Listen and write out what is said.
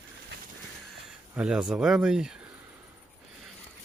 Аля зелений.